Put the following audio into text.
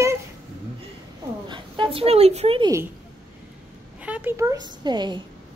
Oh. That's really pretty. Happy birthday.